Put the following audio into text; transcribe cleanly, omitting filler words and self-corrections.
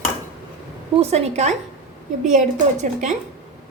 பூசணிக்காய் இப்படி எடுத்து வச்சுருக்கேன்.